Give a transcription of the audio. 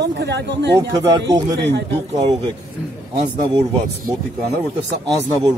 Կողմ քվեարկողներին դուք կարող եք անձնավորված մոտիկանալ, որովհետև սա անձնավոր։